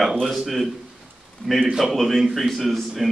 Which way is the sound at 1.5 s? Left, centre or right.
Centre.